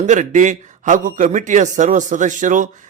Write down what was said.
ಸಂಗರೆಡ್ಡಿ ಹಾಗೂ ಕಮಿಟಿಯ ಸರ್ವ ಸದಸ್ಯರು.